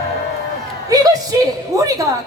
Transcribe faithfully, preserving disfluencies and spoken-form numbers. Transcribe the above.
이것이 우리가.